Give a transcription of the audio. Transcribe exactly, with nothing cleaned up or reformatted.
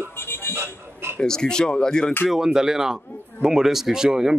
Inscription, c'est-à-dire rentrée wandalena bombo d'inscription.